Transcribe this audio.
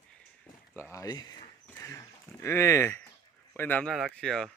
สาย นี่ว่ายน้ำน่ารักเชียว